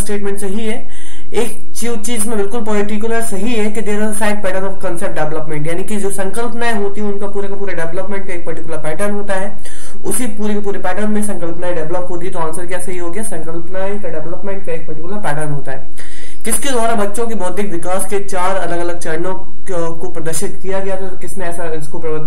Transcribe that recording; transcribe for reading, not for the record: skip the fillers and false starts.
Statement सही है। एक चीज में बिल्कुल पर्टिकुलर सही है कि there is set pattern of concept development, यानी कि जो संकल्पनाएं होती है उनका पूरा का पूरा डेवलपमेंट का एक पर्टिकुलर पैटर्न होता है, उसी पूरे के पूरे पैटर्न में संकल्पनाएं डेवलप होती है। तो आंसर क्या सही हो गया, संकल्पनाएं का डेवलपमेंट का एक पर्टिकुलर पैटर्न होता है। किसके द्वारा बच्चों के बौद्धिक विकास के चार अलग अलग चरणों को प्रदर्शित किया गया था, तो किसने ऐसा इसको